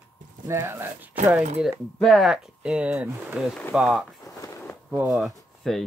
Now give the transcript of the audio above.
Now let's try and get it back in this box for safety.